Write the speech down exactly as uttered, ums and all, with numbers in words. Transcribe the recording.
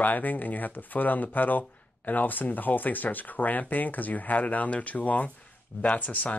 Driving and you have the foot on the pedal and all of a sudden the whole thing starts cramping because you had it on there too long, that's a sign.